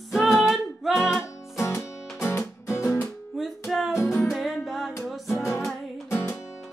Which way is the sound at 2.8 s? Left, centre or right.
Left.